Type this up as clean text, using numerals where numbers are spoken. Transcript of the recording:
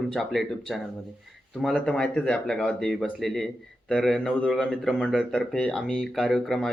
तुमच्या आपल्या यूट्यूब चॅनलमध्ये. तुम्हाला तर माहितीच आहे, आपल्या गावात देवी बसलेली आहे. तर नवदुर्गा मित्र मंडळतर्फे आम्ही कार्यक्रम.